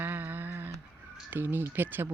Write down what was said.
ที่นี่เพชรบูรณ์